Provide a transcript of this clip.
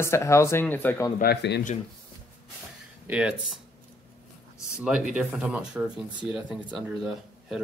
Housing, it's like on the back of the engine. It's slightly different. I'm not sure if you can see it. I think it's under the header.